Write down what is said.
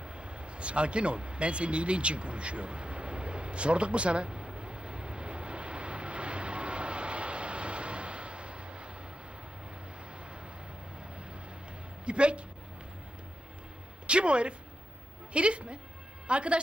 Sakin ol. Ben senin iyiliğin için konuşuyorum. Sorduk mu sana? İpek? Kim o herif? Herif mi? Arkadaş.